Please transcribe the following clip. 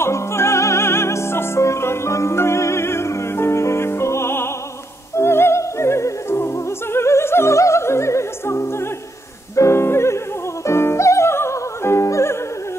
Sospirar languir mi fa.